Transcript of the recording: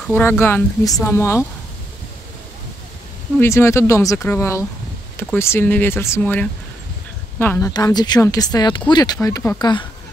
Ураган не сломал. Ну, видимо, этот дом закрывал. Такой сильный ветер с моря. Ладно, там девчонки стоят, курят. Пойду пока.